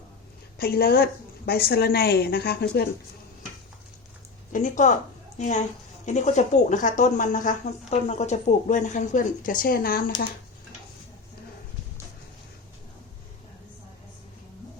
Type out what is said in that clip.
ผักอีเลิศใบสะระแหน่นะคะเพื่อนๆอันนี้ก็นี่ไงอันนี้ก็จะปลูกนะคะ ต้นมันนะคะ ต้นมันก็จะปลูกด้วยนะคะเพื่อนจะแช่น้ำนะคะ